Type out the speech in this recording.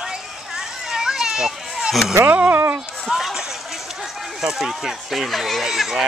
Tough. Ah! Tough when you can't see anymore without your glasses.